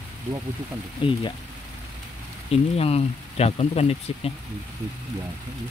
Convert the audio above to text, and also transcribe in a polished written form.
Dua pucukan tuh. Iya. Ini yang dragon bukan lipsticknya. Lipstick biasa ya.